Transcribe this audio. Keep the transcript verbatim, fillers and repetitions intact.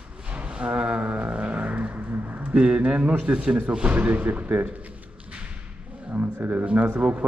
A, bine, nu știți cine se ocupă de executări. Am înțeles. Dumneavoastră vă ocupați.